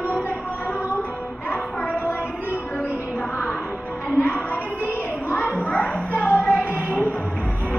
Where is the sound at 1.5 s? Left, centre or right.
Left.